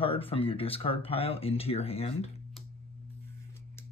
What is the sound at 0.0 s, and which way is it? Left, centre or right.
Speech, centre.